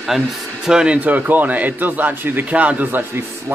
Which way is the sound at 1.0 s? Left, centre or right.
Right.